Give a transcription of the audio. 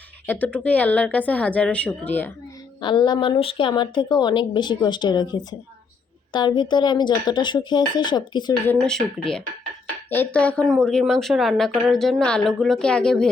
এতটুকুই আল্লাহর কাছে হাজারো শুক্রিয়া। আল্লাহ মানুষকে আমার থেকেও অনেক বেশি কষ্টে রেখেছে, তার ভিতরে আমি যতটা সুখে আছি সব কিছুর জন্য শুক্রিয়া। এই তো এখন মুরগির মাংস রান্না করার জন্য আলুগুলোকে আগে।